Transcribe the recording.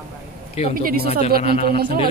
Tapi Oke, untuk jadi susah buat mengajarkan anak-anak ngumpul-ngumpul. Sendiri.